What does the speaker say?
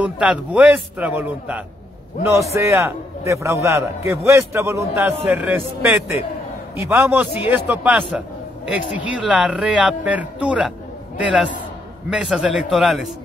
Voluntad, vuestra voluntad, no sea defraudada, que vuestra voluntad se respete. Y vamos, si esto pasa, exigir la reapertura de las mesas electorales.